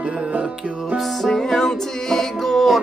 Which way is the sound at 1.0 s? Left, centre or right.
Centre.